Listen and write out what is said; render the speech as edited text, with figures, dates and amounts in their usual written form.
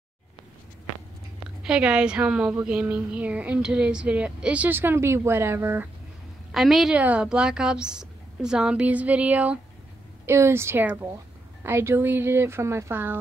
Hey guys, Helm Mobile Gaming here. In today's video, it's just gonna be whatever. I made a Black Ops Zombies video. It was terrible. I deleted it from my file.